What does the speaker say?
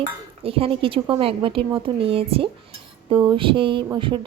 এখানে কিছু কম এক বাটির মতো নিয়েছি। তো সেই মসুর।